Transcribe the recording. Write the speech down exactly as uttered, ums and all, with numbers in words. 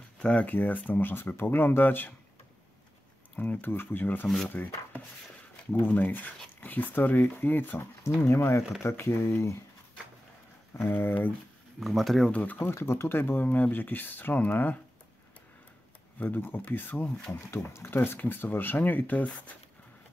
Tak jest, to można sobie pooglądać. I tu już później wracamy do tej głównej historii. I co? Nie ma jako takiej e, materiałów dodatkowych, tylko tutaj były, miały być jakieś strony według opisu. O, tu. Kto jest z kim w stowarzyszeniu i to jest.